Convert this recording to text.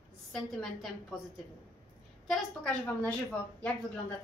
Z sentymentem pozytywnym. Teraz pokażę Wam na żywo, jak wygląda.